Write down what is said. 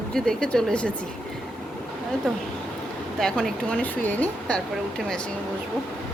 সবজি দেখে চলে এসেছি, তাই তো। তো এখন একটুখানি শুয়ে নিই, তারপরে উঠে মেশিনে বসবো।